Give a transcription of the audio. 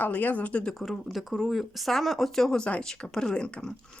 Але я завжди декорую саме оцього зайчика перлинками.